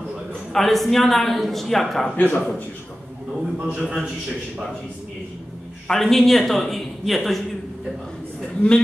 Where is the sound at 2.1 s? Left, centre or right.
Left.